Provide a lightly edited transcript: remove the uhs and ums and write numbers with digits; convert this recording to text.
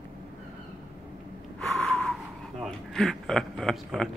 No.